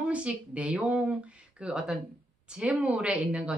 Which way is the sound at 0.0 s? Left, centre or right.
Right.